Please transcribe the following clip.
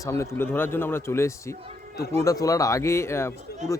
সামনে তুলে ধরার জন্য আমরা চলে এসেছি। তো পুরোটা তোলার আগে পুরো।